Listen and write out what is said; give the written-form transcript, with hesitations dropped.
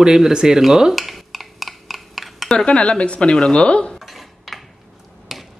இதில் சேருங்கோ. நல்லா மிக்ஸ் பண்ணி விடுங்க.